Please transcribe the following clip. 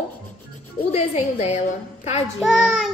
O desenho dela, tadinha.